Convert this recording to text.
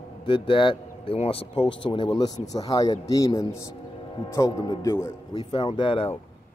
Did that. They weren't supposed to, and they were listening to higher demons who told them to do it. We found that out.